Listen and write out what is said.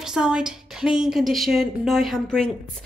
Side, clean condition, no handprints.